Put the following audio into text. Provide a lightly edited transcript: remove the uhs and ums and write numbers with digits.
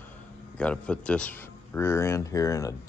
Got to put this rear end here in a